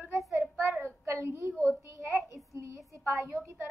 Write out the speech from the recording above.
के सिर पर कलगी होती है, इसलिए सिपाहियों की तरह।